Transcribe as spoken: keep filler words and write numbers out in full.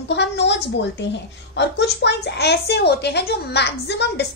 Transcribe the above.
उनको हम नोड्स बोलते हैं। और कुछ पॉइंट्स ऐसे होते हैं जो मैक्सिमम।